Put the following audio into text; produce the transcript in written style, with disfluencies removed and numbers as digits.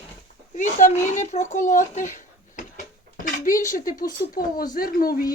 Вітаміни проколоти, збільшити поступово зернові.